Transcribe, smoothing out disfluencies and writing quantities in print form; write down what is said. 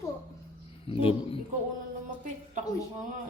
Po. Hindi. Ikaw una lumapit. Takbo ka nga.